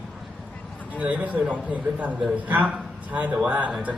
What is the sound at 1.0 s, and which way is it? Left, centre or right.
Speech, centre.